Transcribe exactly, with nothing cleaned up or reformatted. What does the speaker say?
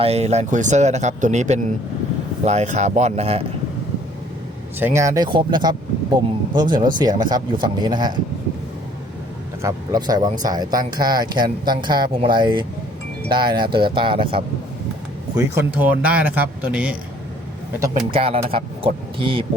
Land Cruiser นะครับ ตัวนี้เป็น ลายคาร์บอนนะฮะ ใช้งานได้ครบนะครับ ปุ่มเพิ่มเสียงลดเสียงนะครับ อยู่ฝั่งนี้นะฮะ นะครับ รับสายวางสายตั้งค่าแคนตั้งค่าพวงมาลัย ได้นะโตโยต้านะครับ cruise control ได้นะครับ ตัวนี้ ไม่ต้องเป็นก้านแล้วนะครับ กดที่ปุ่ม